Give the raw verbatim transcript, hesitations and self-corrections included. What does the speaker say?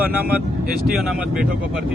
અનામત, એસટી અનામત બેઠકો પરથી.